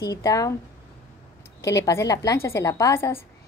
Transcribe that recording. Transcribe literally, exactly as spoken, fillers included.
Que le pases la plancha, se la pasas.